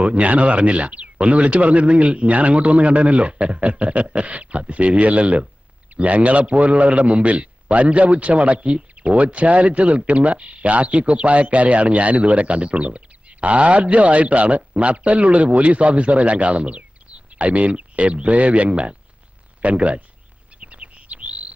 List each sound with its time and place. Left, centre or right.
0.0 s a man's voice: right
20.6 s chirp: right